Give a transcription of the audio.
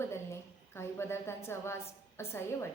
बदलणे, काही पदार्थांचा वास असह्य वाटणे.